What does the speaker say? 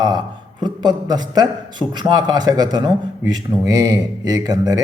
ಹೃತ್ಪದ್ಮಸ್ಥ ಸೂಕ್ಷ್ಮಾಕಾಶಗತನು ವಿಷ್ಣುವೇ. ಏಕೆಂದರೆ.